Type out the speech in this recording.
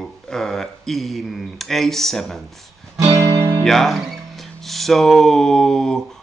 E A seventh. Yeah. So.